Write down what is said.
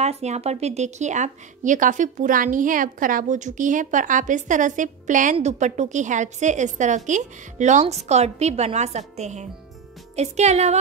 यहाँ पर भी देखिए आप, ये काफ़ी पुरानी है, अब ख़राब हो चुकी है, पर आप इस तरह से प्लेन दुपट्टों की हेल्प से इस तरह की लॉन्ग स्कर्ट भी बनवा सकते हैं। इसके अलावा।